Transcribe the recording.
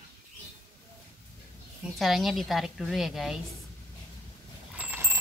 Ini caranya ditarik dulu ya guys.